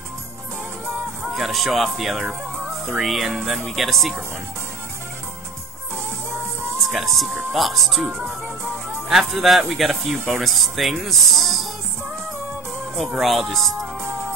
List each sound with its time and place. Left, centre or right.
1.3 s speech: centre
2.9 s music: centre
3.4 s speech: centre
6.9 s speech: centre
9.1 s speech: centre
12.9 s speech: centre